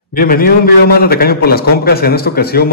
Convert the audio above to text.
Bienvenido a un video más de Te Cambio por las Compras. En esta ocasión